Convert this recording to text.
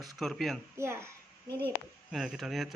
Scorpion. Ya, mirip. Ya, kita lihat.